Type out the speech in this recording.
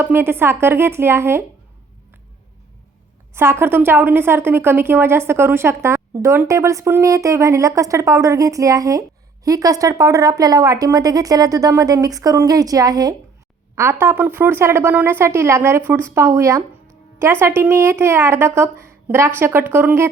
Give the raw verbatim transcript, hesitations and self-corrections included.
मी येथे साखर घेतली आहे. साखर तुमच्या आवडीनुसार तुम्ही कमी किंवा जास्त करू शकता. दोन टेबलस्पून मी येथे vanilla custard powder घेतली आहे. ही कस्टर्ड पावडर आपल्याला वाटीमध्ये घेतलेल्या दुधामध्ये मिक्स करून घ्यायची आहे. आता आपण फ्रूट सॅलड बनवण्यासाठी लागणारे फ्रूट्स पाहूया. त्यासाठी मी येथे अर्धा कप द्राक्ष कट करून घेत.